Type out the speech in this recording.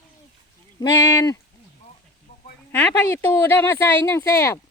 แมน หาพระอีตูได้มาใส่ยังแซ่บ